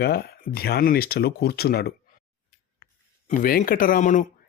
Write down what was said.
ధ్యాననిష్టలో కూర్చున్నాడు. వెంకటరామను.